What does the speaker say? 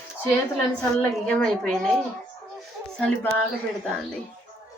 చేతులన్నీ చల్లగా అయిపోయినాయి, చలి బాగా పెడుతుంది.